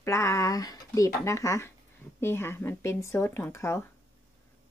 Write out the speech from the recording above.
ปลาดิบนะคะ นี่ค่ะ มันเป็นซอสของเขา